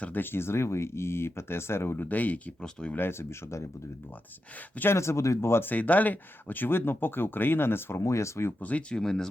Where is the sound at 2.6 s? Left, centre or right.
Centre.